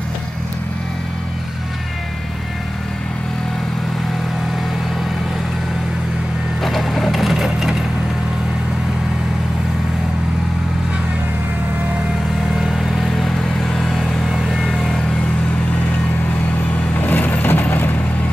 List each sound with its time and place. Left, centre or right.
6.6 s sewing machine: centre
12.5 s vehicle: centre
13.7 s vehicle: centre
16.9 s vehicle: left